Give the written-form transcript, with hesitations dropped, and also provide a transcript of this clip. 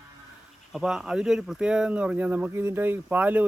അപ്പോൾ അതിന്റെ ഒരു പ്രത്യേകത എന്ന് പറഞ്ഞാൽ നമുക്കിതിന്റെ ഈ പാല്.